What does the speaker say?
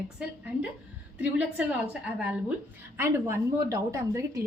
XL and XXXL also available. And one more doubt అందరికీ.